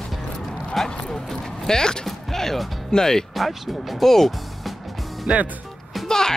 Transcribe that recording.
Hij heeft hij open. Echt? Ja joh. Nee. Hij heeft hij open. Oh. Net. Waar?